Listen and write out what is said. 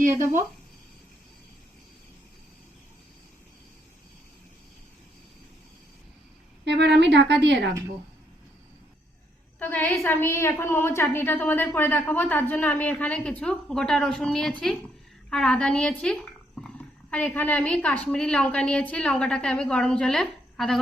দিয়ে দেবো। এবার আমি ঢাকা দিয়ে রাখবো। তো গাইস, আমি এখন মোমো চাটনিটা তোমাদের করে দেখাবো। তার জন্য আমি এখানে কিছু গোটা রসুন নিয়েছি আর আদা নিয়েছি, আর এখানে আমি কাশ্মীরি লঙ্কা নিয়েছি। লঙ্কাটাকে আমি গরম জলে আধা